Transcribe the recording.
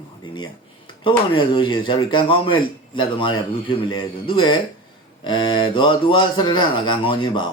ဒီနေ့ကထွက်ပေါက်နေဆိုရင်ဆရာတို့ကံကောင်းမဲ့လက်သမားတွေကဘယ်သူဖြစ်မလဲဆိုသူ့ရဲ့အဲတော့သူကစက်တရကံကောင်းခြင်းပါ။